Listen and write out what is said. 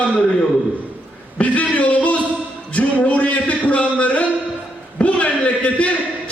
Yoludur. Bizim yolumuz Cumhuriyeti kuranların bu memleketi.